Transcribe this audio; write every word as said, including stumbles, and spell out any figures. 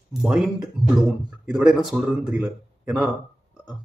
Mind blown. இதை விட என்ன சொல்கிறதுன்னு தெரியல. ஏன்னா.